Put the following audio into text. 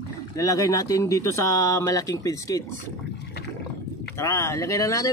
Lalagay natin dito sa malaking feed kits. Tara, lagay na natin.